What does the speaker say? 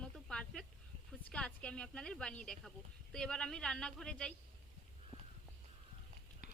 মতো পারফেক্ট ফুচকা আজকে আমি আপনাদের বানিয়ে দেখাবো। তো এবার আমি রান্নাঘরে যাই।